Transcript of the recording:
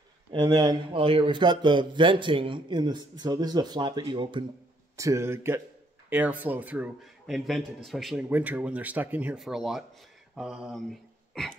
And then, well, here we've got the venting in this. So this is a flap that you open to get airflow through and vent it, especially in winter when they're stuck in here for a lot.